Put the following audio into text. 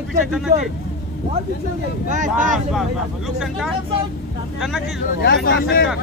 पीछे जन्नत जी, बस बस बस। Look centre Jannat ji, centre centre.